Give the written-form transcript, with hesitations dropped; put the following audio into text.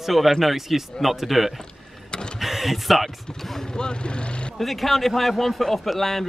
Sort of have no excuse not to do it. It sucks. Does it count if I have one foot off but land